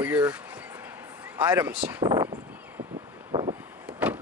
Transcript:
Your items.